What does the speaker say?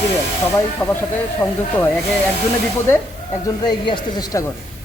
সবাই সবার সাথে সংযুক্ত হয়, একজনের বিপদে একজনরা এগিয়ে আসতে চেষ্টা করে।